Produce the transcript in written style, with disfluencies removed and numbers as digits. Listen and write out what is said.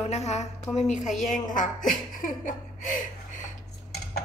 นะคะเพราะไม่มีใครแย่งค่ะ